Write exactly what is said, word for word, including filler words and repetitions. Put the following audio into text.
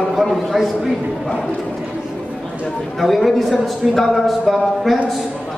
Alcoholic ice cream. Diba? Now, we already said it's three dollars, but friends,